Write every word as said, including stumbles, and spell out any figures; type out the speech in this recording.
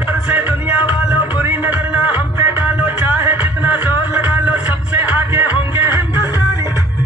से दुनिया वालों बुरी नजर ना हम पे डालो, चाहे जितना जोर लगा लो, सबसे आगे होंगे हिंदुस्तानी।